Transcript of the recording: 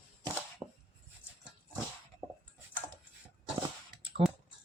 Cool.